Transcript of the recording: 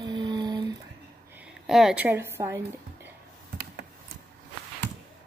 I try to find it.